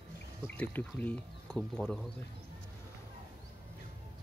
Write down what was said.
প্রত্যেকটি ফুলই খুব বড় হবে।